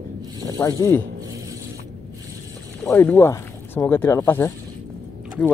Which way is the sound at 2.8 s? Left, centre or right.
Centre.